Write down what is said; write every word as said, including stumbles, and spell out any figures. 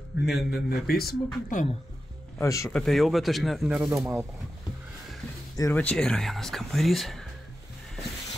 Ne, ne, neapeisim aplink namą? Aš apėjau, bet aš ne, neradau malkų. Ir va čia yra vienas kambarys.